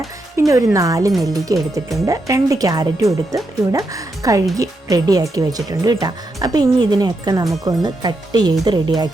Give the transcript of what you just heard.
പിന്നെ ഒരു 4 നെല്ലിക്ക എടുത്തിട്ടുണ്ട്. 2 ക്യാരറ്റും എടുത്ത് ഇവിടെ കഴുകി റെഡിയാക്കി വെച്ചിട്ടുണ്ട് കേട്ടോ. അപ്പോൾ ഇനി ഇതിനെയൊക്കെ നമുക്കൊന്ന് കട്ട് ചെയ്ത് റെഡിയാക്കി.